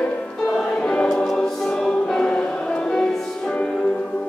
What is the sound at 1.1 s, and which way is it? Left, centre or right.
Choir, centre.